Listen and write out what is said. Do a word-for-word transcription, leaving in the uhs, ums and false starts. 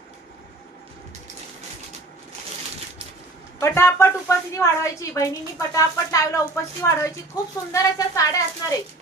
पटापट उपस्थिती वाढवायची बहिणींनी, पटापट लाईव्हला उपस्थिती वाढवायची. खूप सुंदर अशा साड्या असणार आहे.